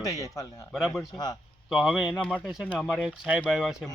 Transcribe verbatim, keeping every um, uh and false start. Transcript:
થઈ જાય ફાલ, હા. બરાબર છે? હા. તો હવે એના માટે છે ને અમારે એક સાહેબ આવ્યા છે.